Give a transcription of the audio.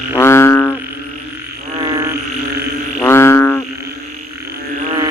(no speech)